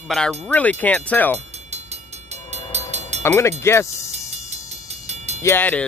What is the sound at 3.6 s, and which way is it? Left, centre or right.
Cricket, centre.